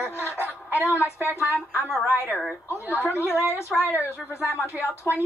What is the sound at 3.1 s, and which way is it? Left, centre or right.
Speech, left.